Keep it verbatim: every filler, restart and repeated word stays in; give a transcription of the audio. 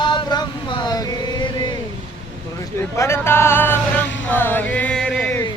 ब्रह्मगिरी, सृष्टी पडता ब्रह्मगिरी.